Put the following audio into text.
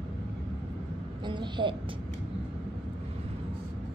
And hit.